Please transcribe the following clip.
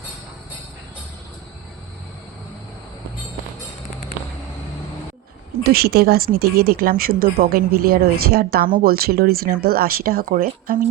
কিন্তু শীতের গাছ নিতে গিয়ে দেখলাম সুন্দর বগেনভিলিয়া রয়েছে, আর দামও বলছিল রিজনেবল 80 টাকা করে। আমি।